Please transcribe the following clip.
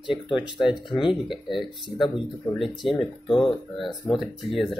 Те, кто читает книги, всегда будет управлять теми, кто смотрит телевизор.